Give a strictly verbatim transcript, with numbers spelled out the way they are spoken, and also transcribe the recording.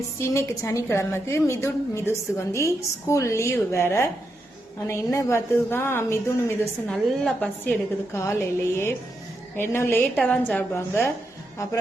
இன்னைக்கு சனிக்கிழமைக்கு மிதுன் மிதுசுக்கு வந்து school leave வேற. ஆனால் என்ன பார்த்து தான் மிதுன் மிதுசு நல்லா பசி எடுக்குது காலையிலேயே. என்ன லேட்டாக தான் சாப்பிடுவாங்க. அப்புறம்.